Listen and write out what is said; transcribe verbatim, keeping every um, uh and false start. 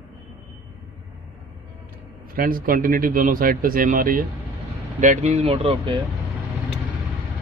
Friends, continuity दोनों side पे same आ रही है, that means motor okay है।